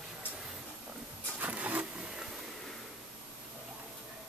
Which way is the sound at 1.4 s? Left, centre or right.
Right.